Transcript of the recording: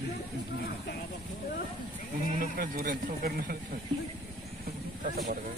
ପୁରା ଜୋରେ।